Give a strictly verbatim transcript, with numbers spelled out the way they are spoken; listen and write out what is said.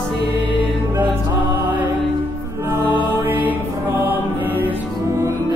In the tide flowing from his wounded.